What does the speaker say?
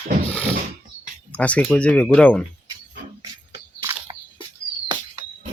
আজকে কই যাবে? গোডাউন।